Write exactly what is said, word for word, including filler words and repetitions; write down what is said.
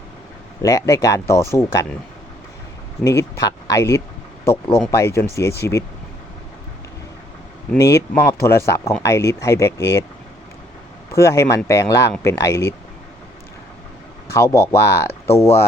และได้การต่อสู้กัน นีดผลักไอริสตกลงไปจนเสียชีวิต นีดมอบโทรศัพท์ของไอริสให้แบล็กเอส เพื่อให้มันแปลงร่างเป็นไอริส เขาบอกว่าตัว